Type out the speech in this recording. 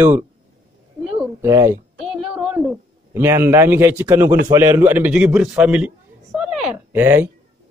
Lewru. Lewru? Eeyi. I lewru holndu? Mi anndaa, min kay cikkanno ko ndu solaire ndu, aɗa mbiɗa jogii bourse famille. Solaire? Eeyi.